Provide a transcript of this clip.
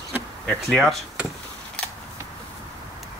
Erklärt.